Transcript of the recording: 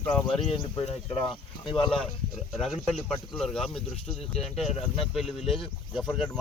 వరి ఎండిపోయిన ఇక్కడ ఇవాళ రఘునాథపల్లి పర్టికులర్గా మీ దృష్టి తీసుకుంటే రఘునాథపల్లి విలేజ్ జఫర్గఢ్.